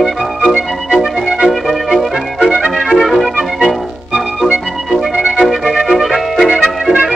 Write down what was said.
(no speech)